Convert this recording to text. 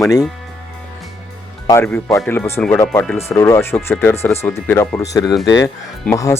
ಮನಿ, RB Patil, Basanagouda Patil Sarur, Ashok Shettar, Saraswati Pirapur ಸೇರಿದಂತೆ ಮಹಾ.